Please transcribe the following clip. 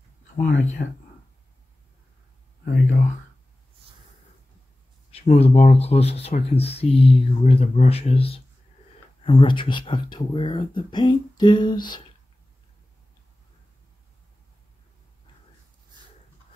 Come on, I can't. There we go. Just move the bottle closer so I can see where the brush is in retrospect to where the paint is.